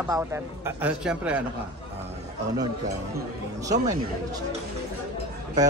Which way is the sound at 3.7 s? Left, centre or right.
Centre.